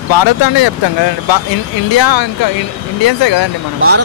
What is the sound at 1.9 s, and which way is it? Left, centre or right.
Speech, left.